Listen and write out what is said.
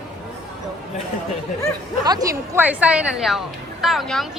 เขาถิ่มกล้วยใส่นั่นแหล้วเต้ายอง